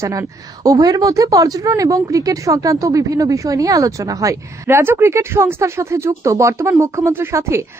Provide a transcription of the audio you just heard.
জানান। উভয়ের মধ্যে পর্যটন এবং ক্রিকেট সংক্রান্ত বিভিন্ন বিষয় নিয়ে আলোচনা হয়। রাজ্য ক্রিকেট সংস্থার সাথে যুক্ত বর্তমান মুখ্যমন্ত্রীর সাথে।